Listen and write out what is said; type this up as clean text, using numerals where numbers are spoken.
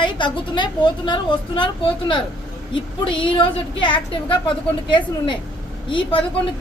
తగ్గుతున్నాయి, పోతున్నారు, వస్తున్నారు, పోతున్నారు. ఇప్పుడు ఈ రోజుకి యాక్టివ్గా 11 కేసులు ఉన్నాయి. ఈ 11.